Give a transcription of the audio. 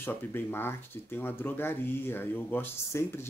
Shopping Bem Market tem uma drogaria e eu gosto sempre de